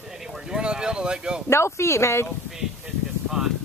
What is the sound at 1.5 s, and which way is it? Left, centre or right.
Speech, left.